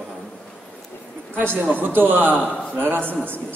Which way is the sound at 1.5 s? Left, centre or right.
Right.